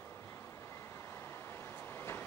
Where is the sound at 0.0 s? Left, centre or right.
Left.